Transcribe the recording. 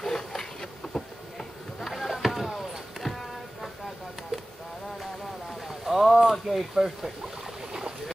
Ok, perfect.